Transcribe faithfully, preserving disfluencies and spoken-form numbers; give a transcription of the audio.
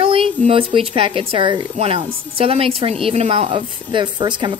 Generally, most bleach packets are one ounce, so that makes for an even amount of the first chemical.